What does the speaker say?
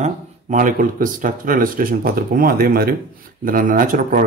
மாலிகுலுக்கு structural எலிசிட்டேஷன் பார்த்துருப்போமோ அதே மாதிரி இந்த நேச்சுரல் ப்ராடக்ட்.